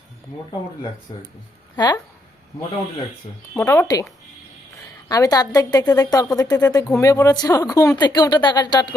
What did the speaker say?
মোটামুটি লাগছে আর কি। হ্যাঁ, মোটামুটি লাগছে। মোটামুটি। আমি তার দেখতে দেখতে অল্প দেখতে দেখতে ঘুমিয়ে পড়েছি, আবার ঘুম থেকে উঠে দেখা স্টার্ট।